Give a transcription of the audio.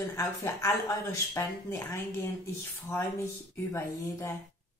Auch für all eure Spenden, die eingehen. Ich freue mich über jede.